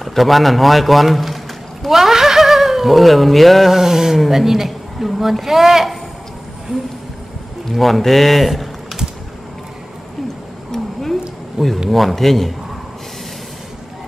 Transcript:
Cầm ăn hẳn hoi con. Wow. Mỗi người một miếng. Bạn nhìn này, đủ ngon thế. Ngon thế. Ui, ngon thế nhỉ.